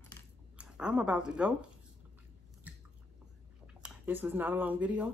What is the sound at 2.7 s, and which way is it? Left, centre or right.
Chewing, centre.